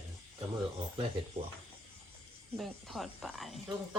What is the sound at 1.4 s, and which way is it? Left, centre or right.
Speech, centre.